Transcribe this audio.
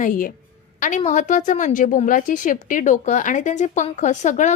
नाहीये. आणि महत्त्वाचं म्हणजे बोंबलाची शेपटी, डोकं आणि त्यांचे पंख सगळं.